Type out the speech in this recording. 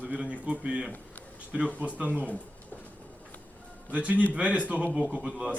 Завірені копії чотирьох постанов. Зачиніть двері з того боку, будь ласка.